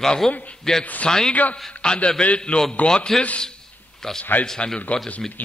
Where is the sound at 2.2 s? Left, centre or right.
Left.